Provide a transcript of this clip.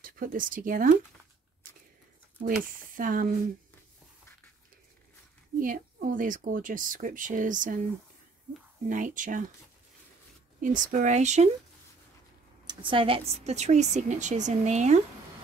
To put this together with yeah, all these gorgeous scriptures and nature inspiration. So that's the three signatures in there.